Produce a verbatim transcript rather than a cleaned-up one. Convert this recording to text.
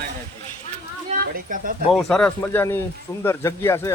બહુ સરસ મજાની સુંદર જગ્યા છે.